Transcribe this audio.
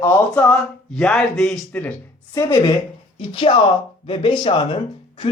6A yer değiştirir. Sebebi 2A ve 5A'nın